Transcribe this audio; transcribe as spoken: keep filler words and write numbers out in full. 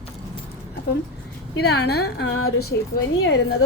അപ്പം ഇതാണ് ആ ഒരു ഷേപ്പ്. ഇനി വരുന്നത്.